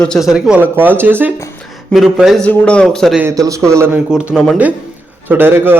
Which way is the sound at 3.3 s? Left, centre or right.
Right.